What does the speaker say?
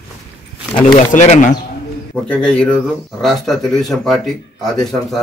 వాళ్ళు వస్తలేరన్నా. ముఖ్యంగా ఈరోజు రాష్ట్ర తెలుగుదేశం పార్టీ ఆదేశానుసారం.